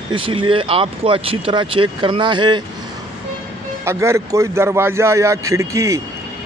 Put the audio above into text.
इसीलिए आपको अच्छी तरह चेक करना है। अगर कोई दरवाज़ा या खिड़की।